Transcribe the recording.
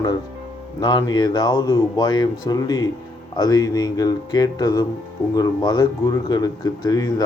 நான் ஏதாவது உபாயம் சொல்லி அதை நீங்கள் கேட்டதும் உங்கள் மத குருக்களுக்கு தெரிந்தால்.